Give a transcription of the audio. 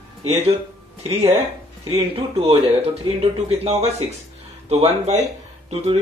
ये जो 3 है 3 इंटू 2 हो जाएगा, तो 3 इंटू 2 कितना होगा 6, तो 1 बाई 2 2।